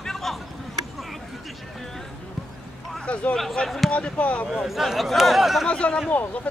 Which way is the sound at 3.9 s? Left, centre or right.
Left.